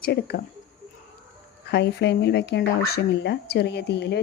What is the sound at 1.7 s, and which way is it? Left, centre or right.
Speech, left.